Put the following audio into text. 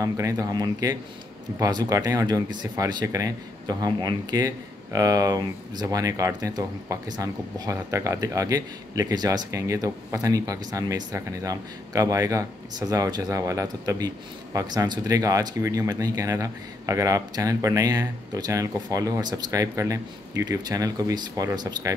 करें तो हम उनके बाजू काटें और जो उनकी सिफारिशें करें तो हम उनके ज़बानें काटते हैं, तो हम पाकिस्तान को बहुत हद तक आगे लेके जा सकेंगे। तो पता नहीं पाकिस्तान में इस तरह का निज़ाम कब आएगा, सज़ा और जज़ा वाला, तो तभी पाकिस्तान सुधरेगा। आज की वीडियो में इतना ही कहना था। अगर आप चैनल पर नए हैं तो चैनल को फॉलो और सब्सक्राइब कर लें, यूट्यूब चैनल को भी फॉलो और सब्सक्राइब।